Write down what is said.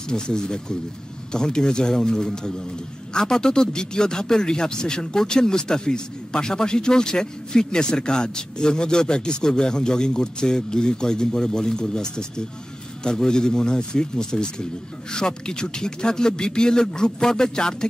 Mustafiz back করবে, তখন টিমের চেহারা অন্যরকম থাকবে আমাদের। আপাতত দ্বিতীয় ধাপের রিহ্যাব সেশন করছেন মুস্তাফিজ, পাশাপাশি চলছে ফিটনেসের কাজ। এর মধ্যেও প্র্যাকটিস করবে, এখন জগিং করছে, দুদিন কয়েকদিন পরে বোলিং করবে আস্তে আস্তে, তারপরে যদি মনে হয় ফিট মোস্তাফিজ খেলবে। সবকিছু ঠিক থাকলে বিপিএল এর গ্রুপ পর্বে 4 থেকে